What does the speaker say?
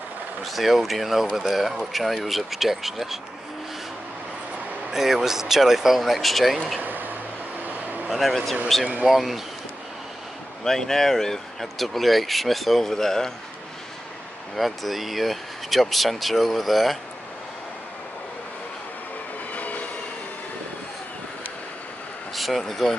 There's the Odeon over there, which I was a projectionist. Here was the telephone exchange, and everything was in one main area. We had W.H. Smith over there, we had the job centre over there. I'm certainly going